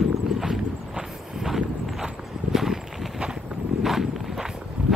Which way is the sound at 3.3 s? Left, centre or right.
Centre.